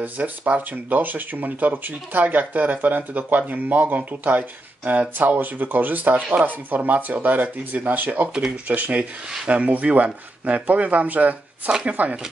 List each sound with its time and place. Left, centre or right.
0.2 s speech: right